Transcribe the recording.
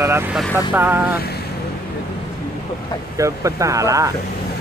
哒哒哒哒，跟笨蛋阿拉。